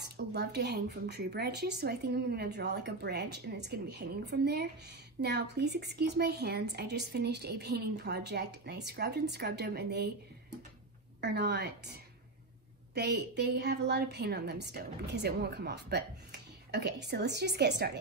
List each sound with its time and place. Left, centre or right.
0.0 s a woman's voice: right
11.1 s a woman's voice: right